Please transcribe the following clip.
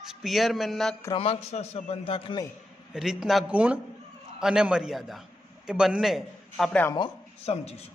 સ્પિયરમેનના ક્રમાંક સહસંબંધાંકની રીતના ગુણ અને મર્યાદા એ બંને આપણે આમાં સમજીશું.